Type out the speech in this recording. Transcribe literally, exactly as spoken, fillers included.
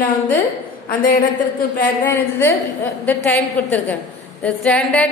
வந்து அந்த இடத்திற்கு பேர் தான் என்னது? இந்த டைம் கொடுத்துருக்கேன். The standard.